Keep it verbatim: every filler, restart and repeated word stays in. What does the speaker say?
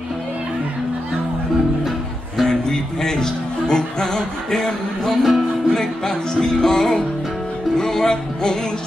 And we passed around them lonely box we all grew up on.